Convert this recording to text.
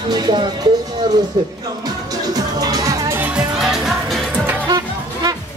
Container.